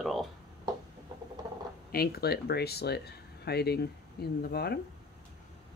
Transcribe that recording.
Little anklet bracelet hiding in the bottom.